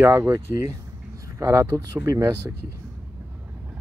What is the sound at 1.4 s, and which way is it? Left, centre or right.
Speech, right.